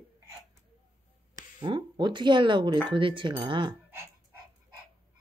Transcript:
어? 어떻게 하려고 그래 도대체가.